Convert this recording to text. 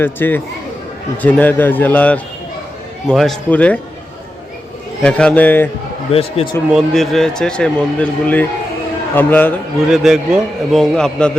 এসেছি ঝিনাইদহ জেলার মহেশপুরে। এখানে বেশ কিছু মন্দির রয়েছে, সেই মন্দিরগুলি আমরা ঘুরে দেখব এবং আপনাদের।